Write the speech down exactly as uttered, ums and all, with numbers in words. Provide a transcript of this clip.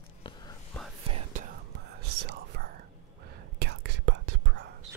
My Phantom Silver Galaxy Buds Pros.